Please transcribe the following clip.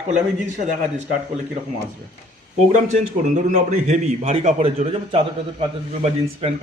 করলে আমি জিনিসটা দেখাচ্ছি, স্টার্ট করলে কীরকম আসবে। প্রোগ্রাম চেঞ্জ করুন। ধরুন আপনি হেভি ভারী কাপড়ের জন্য, যেমন চাদর টাদর কাচার জন্য বা জিন্স প্যান্ট।